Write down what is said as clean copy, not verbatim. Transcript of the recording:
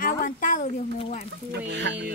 Aguantado, Dios me guarde.